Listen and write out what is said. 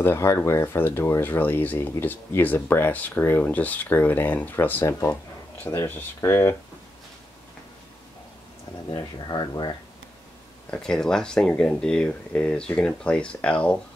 The hardware for the door is real easy. You just use a brass screw and just screw it in. It's real simple. So there's a screw, and then there's your hardware. Okay, the last thing you're going to do is you're going to place L.